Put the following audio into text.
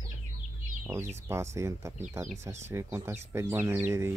Olha os espaços aí onde tá pintado nessa cerca. Quanto tá esse pé de bananeira aí.